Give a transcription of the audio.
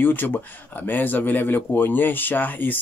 YouTube ameweza vile vile kuonyesha.